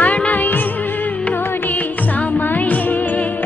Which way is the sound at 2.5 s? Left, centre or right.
Left.